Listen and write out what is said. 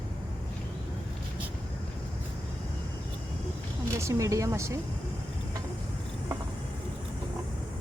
म्हणजे असे मीडियम असे.